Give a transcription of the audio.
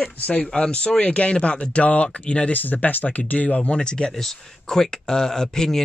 So I'm sorry again about the dark. You know, this is the best I could do. I wanted to get this quick opinion.